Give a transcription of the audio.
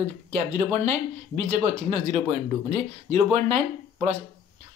Cap 0.9, बिचको thickness 0.2 भनेपछि 0.9 plus.